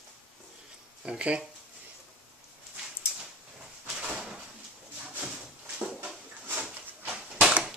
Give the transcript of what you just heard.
Okay.